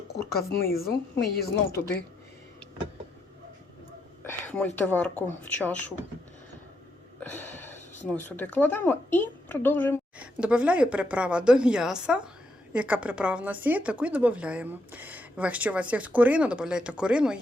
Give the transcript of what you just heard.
Курка знизу, ми її знов туди в мультиварку, в чашу, знову сюди кладемо і продовжуємо. Добавляю приправа до м'яса. Яка приправа в нас є, таку й додаємо. Якщо у вас є курина, додавайте курину.